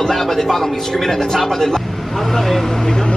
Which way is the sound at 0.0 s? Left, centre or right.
Centre.